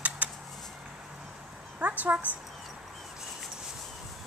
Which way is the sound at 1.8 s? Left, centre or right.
Right.